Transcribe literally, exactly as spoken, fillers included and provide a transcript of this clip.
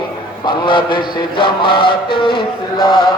বাংলাদেশ জামাতে ইসলামী।